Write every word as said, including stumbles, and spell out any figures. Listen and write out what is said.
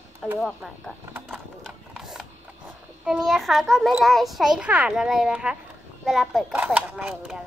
เอานิ้วออกมาก่อน อันนี้นะคะก็ไม่ได้ใช้ถ่านอะไรนะคะ เวลาเปิดก็เปิดออกมาอย่างเดียว